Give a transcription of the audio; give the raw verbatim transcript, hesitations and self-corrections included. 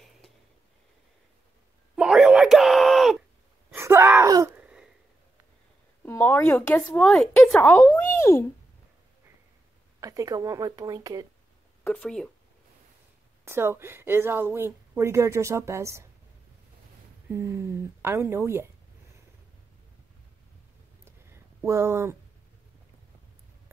Mario, wake up! Ah! Mario, guess what? It's Halloween! I think I want my blanket. Good for you. So, it is Halloween. What are you gonna dress up as? Hmm, I don't know yet. Well, um,